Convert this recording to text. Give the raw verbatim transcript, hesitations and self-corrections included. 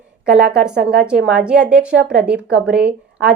कलाकार संघाचे माजी अध्यक्ष प्रदीप कबरे.